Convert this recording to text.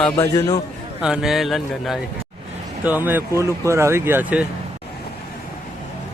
આ બાજુનું અને લંડન આઈ. તો અમે પુલ ઉપર આવી ગયા છે.